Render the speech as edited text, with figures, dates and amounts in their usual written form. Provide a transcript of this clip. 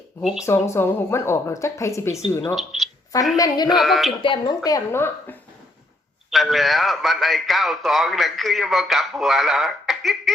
6226 มันออกแล้ว จักไผสิไปซื้อเนาะ ฝันแม่นอยู่เนาะ บ่ขึ้นแต้มลงแต้มเนาะ นั่นแหล้ว บัดไอ้ 92 นั่นคือยังบ่กลับหัวเหรอ